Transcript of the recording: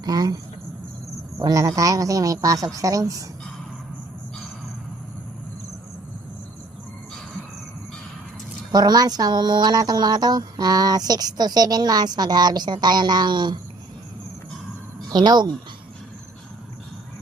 Ayan. Una na tayo kasi may pasok sa rins. 4 months, mamumunga na itong mga to. 6 to 7 months, mag-harvest na tayo ng hinog.